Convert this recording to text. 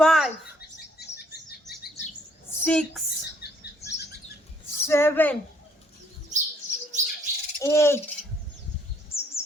5, 6, 7, 8.